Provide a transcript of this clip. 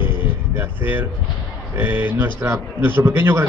De hacer nuestro pequeño.